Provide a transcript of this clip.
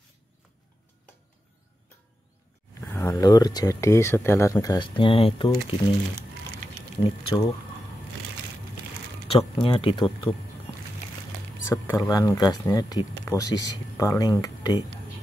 Nah, lur, jadi setelan gasnya itu gini. Ini coknya ditutup, setelan gasnya di posisi paling gede.